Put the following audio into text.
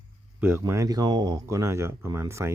เปลือกไม้ที่เขาเอาออกก็น่าจะประมาณไซ